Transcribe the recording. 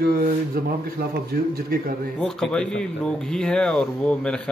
इंजमाम के खिलाफ आप जिरगे कर रहे हैं? वो कबायली लोग ही है और वो मेरे।